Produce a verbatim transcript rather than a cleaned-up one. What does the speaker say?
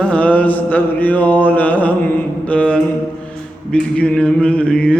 Devri alemden bir günümü.